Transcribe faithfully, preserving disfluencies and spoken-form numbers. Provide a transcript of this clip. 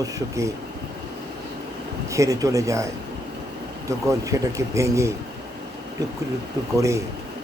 রহস্যকে ছেড়ে চলে যায়, তখন সেটাকে ভেঙে টুকরো টুকরো করে।